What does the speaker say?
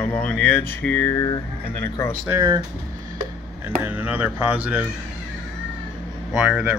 Along the edge here, and then across there, and then another positive wire that